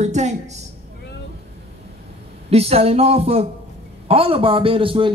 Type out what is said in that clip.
Pretense. The selling off of all of Barbados really.